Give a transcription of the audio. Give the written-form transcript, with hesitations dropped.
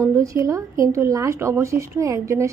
বন্ধু ছিল, কিন্তু লাস্ট অবশিষ্ট একজনের।